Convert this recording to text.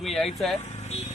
तुम्ही यायचं आहे.